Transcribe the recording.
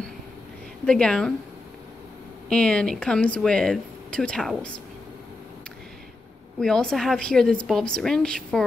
The gown, and it comes with two towels. We also have here this bulb syringe for